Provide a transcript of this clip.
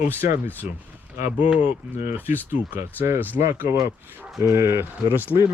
Овсяницю або фістука. Це злакова рослина.